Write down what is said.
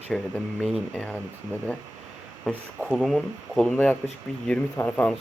Şöyle de Maine eyaletinde de. Yani şu kolumda yaklaşık bir 20 tane falan.